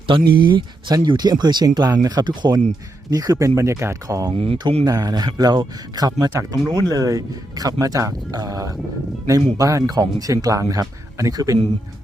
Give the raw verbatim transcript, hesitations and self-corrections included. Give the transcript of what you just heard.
ตอนนี้ซันอยู่ที่อำเภอเชียงกลางนะครับทุกคนนี่คือเป็นบรรยากาศของทุ่งนานะครับเราขับมาจากตรงนู้นเลย ขับมาจากเอ่อในหมู่บ้านของเชียงกลางนะครับ อันนี้คือเป็น